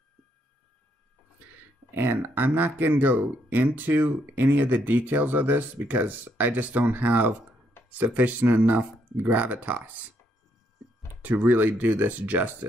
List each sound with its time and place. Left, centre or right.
2.0 s speech: right
11.2 s speech: right